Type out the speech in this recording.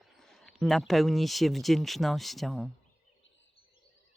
Napełnij się wdzięcznością.